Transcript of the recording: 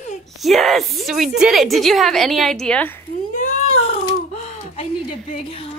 Yes, we did it. Did you have any idea? No! I need a big hug.